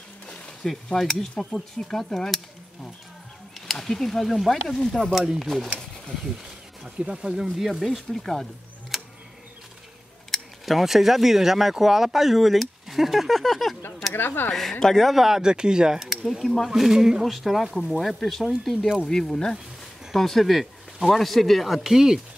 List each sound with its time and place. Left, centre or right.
0.7 s speech: centre
3.6 s speech: centre
5.1 s speech: centre
5.4 s speech: centre
6.8 s speech: centre
7.8 s speech: centre
8.9 s tick: centre
10.6 s speech: centre
14.1 s speech: left
14.5 s speech: centre
15.2 s speech: centre
16.3 s speech: centre
16.7 s speech: centre
20.2 s speech: centre